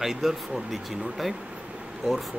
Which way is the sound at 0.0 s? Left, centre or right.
Centre.